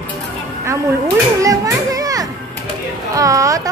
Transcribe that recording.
เอาหมุนอุ้ยหมุนเร็วมากเลยอ่ะ อ๋อ